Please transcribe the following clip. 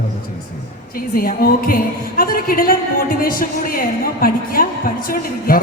Chase ചെയ്യുക. Chase ചെയ്യാം. Okay, അതൊരു കിടിലൻ മോട്ടിവേഷൻ കൂടിയായിരുന്നു. പഠിക്കുക, പഠിച്ചുകൊണ്ടിരിക്കുക.